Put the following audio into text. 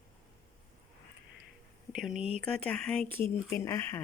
เดี๋ยวนี้ก็จะให้กินเป็นอาหาร